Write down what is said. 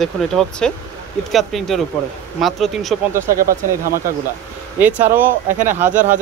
দেখুন, এটা হচ্ছে ইতকাত প্রিন্টের উপরে, মাত্র 350 টাকা পাচ্ছেন এই ধামাকাগুলা। এছাড়াও এখানে হাজার হাজার।